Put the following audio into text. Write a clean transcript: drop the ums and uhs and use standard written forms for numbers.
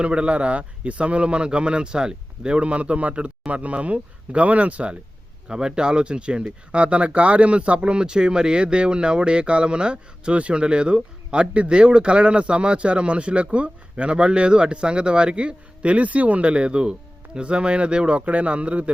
బిడ్డలారా, ఈ సమయంలో మనం గమనించాలి. దేవుడు మనతో మాట్లాడుతున్న మాట మనము గమనించాలి. కాబట్టి ఆలోచించేయండి. తన కార్యము సఫలము చేయు మరి ఏ దేవుణ్ణి ఎవడు ఏ కాలమున చూసి ఉండలేదు. అట్టి దేవుడు కలడన్న సమాచారం మనుషులకు వినబడలేదు. అట్టి సంగతి వారికి తెలిసి ఉండలేదు. నిజమైన దేవుడు ఒక్కడైనా అందరికీ.